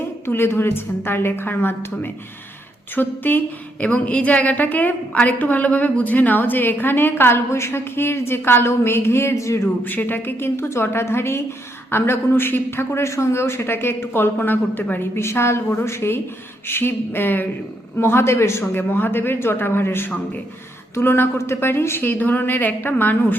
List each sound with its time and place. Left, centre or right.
0.3 s a woman's voice: left
3.8 s a woman's voice: left
9.8 s a man's voice: left
18.0 s a man's voice: left
18.7 s a woman's voice: left